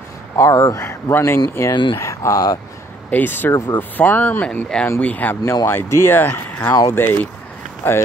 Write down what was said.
are running in a server farm, and we have no idea how they